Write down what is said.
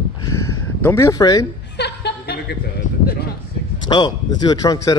Don't be afraid. You can look at the trunk. Oh, let's do a trunk setup.